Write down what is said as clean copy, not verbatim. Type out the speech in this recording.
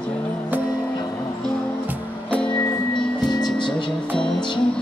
一下，情緒像快速。